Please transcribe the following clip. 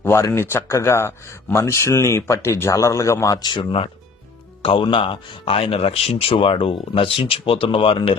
వారిని చక్కగా మనుషుల్ని పట్టి జాలర్లుగా మార్చి ఉన్నాడు. కావున ఆయన రక్షించువాడు, నశించిపోతున్న వారిని.